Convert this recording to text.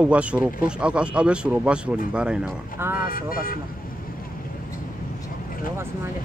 Aw ka sɔrɔ ko aw bɛ sɔrɔba sɔrɔ nin baara in na wa? Aa, sɔrɔ ka suma, sɔrɔ ka suma dɛ.